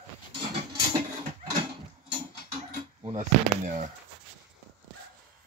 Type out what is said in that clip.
Un asemenea.